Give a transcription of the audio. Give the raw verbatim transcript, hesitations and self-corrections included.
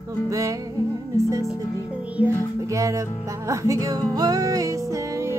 Bare necessity. Forget about your worries and